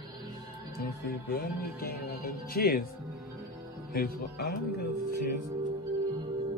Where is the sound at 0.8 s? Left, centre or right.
Left.